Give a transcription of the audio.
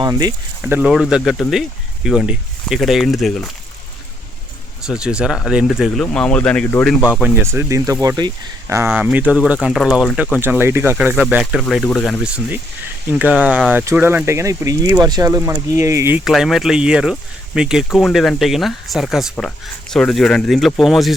బాగుంది, అంటే లోడుకు తగ్గట్టుంది. ఇగోండి ఇక్కడ ఎండు తెగులు. సో చూసారా, అది ఎండు తెగులు. మామూలు దానికి డోడిన్ బాగా పనిచేస్తుంది. దీంతోపాటు మీతో కూడా కంట్రోల్ అవ్వాలంటే కొంచెం లైట్గా అక్కడక్కడ బ్యాక్టీరియా లైట్ కూడా కనిపిస్తుంది. ఇంకా చూడాలంటే కనుక ఇప్పుడు ఈ వర్షాలు మనకి ఈ క్లైమేట్లో ఇయర్ మీకు ఎక్కువ ఉండేదంటే కనుక సర్కాస్పుర. సో చూడండి దీంట్లో పోమోసిస్.